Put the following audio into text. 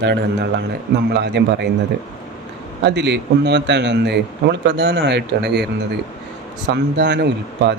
എന്നുള്ളതാണ് നമ്മൾ ആദ്യം പറയുന്നത്. അതിൽ ഒന്നാമത്താണ് നമ്മൾ പ്രധാനമായിട്ടാണ് ചേരുന്നത് സന്താന ഉൽപ്പാദനം.